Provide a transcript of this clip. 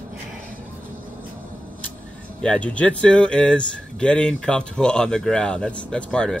Yeah, jiu-jitsu is getting comfortable on the ground. That's part of it.